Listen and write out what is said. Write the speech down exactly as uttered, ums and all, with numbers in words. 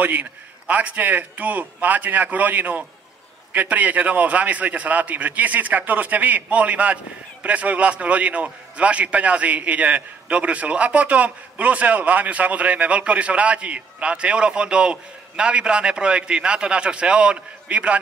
Hodín. Ak ste tu, máte nejakú rodinu, keď prídete domov, zamyslite sa nad tým, že tisícka, ktorú ste vy mohli mať pre svoju vlastnú rodinu, z vašich peňazí ide do Bruselu. A potom Brusel vám ju samozrejme veľkoryso vráti v rámci eurofondov na vybrané projekty, na to, na čo chce on, vybraný.